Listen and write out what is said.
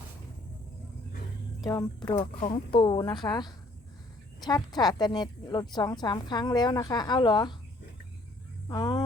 จอมปลวกของปู่นะคะ ชัดค่ะ แต่เน็ตหลุด2-3 ครั้งแล้วนะคะ เอาเหรอ อ๋อ